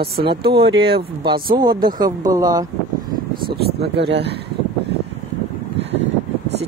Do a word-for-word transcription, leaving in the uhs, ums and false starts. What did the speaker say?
Санаториев, баз отдыхов была, собственно говоря.